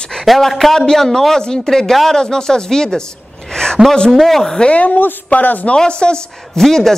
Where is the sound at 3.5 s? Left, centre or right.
Centre.